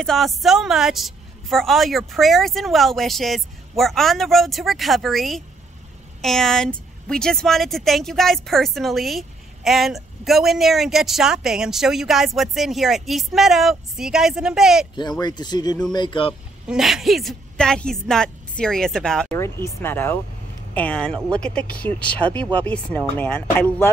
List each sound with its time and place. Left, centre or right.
0.0 s speech: centre
15.0 s speech: centre
16.6 s speech: centre